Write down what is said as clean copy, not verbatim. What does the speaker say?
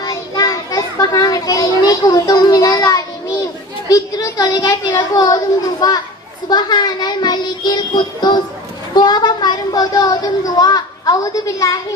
இல்லா அன்த சுப்ஹானக இன்னி குன்து மினல் ஸாலிமீன். வித்ரு தொழுகை பிறகு ஓதும் துவா. சுபஹானல் மலிகில் குத்தூஸ். கோபம் வரும்போது ஓதும் துவா. அவுது பில்லாஹி.